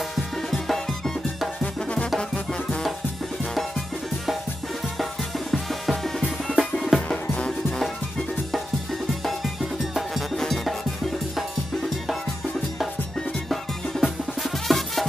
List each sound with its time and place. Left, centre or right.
0.1 s music: centre
1.6 s music: left
5.5 s music: centre
6.9 s music: centre
9.2 s music: centre
14.0 s music: centre